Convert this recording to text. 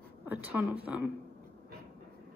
A ton of them.